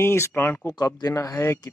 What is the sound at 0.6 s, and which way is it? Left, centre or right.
Speech, left.